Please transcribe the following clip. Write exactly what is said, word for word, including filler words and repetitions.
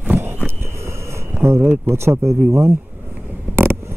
Alright, what's up everyone?